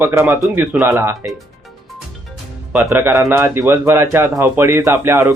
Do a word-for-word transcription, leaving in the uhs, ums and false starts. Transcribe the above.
उपक्रमातून दिसून आला आहे. पत्रकारांना दिवसभराच्या धावपळीत आपल्या आरोग्य.